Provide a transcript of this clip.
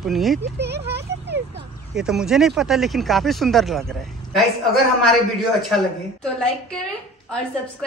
पुनीत, ये पेड़ है किस चीज का? ये तो मुझे नहीं पता, लेकिन काफी सुंदर लग रहा है। गाइस अगर हमारे वीडियो अच्छा लगे तो लाइक करें और सब्सक्राइब।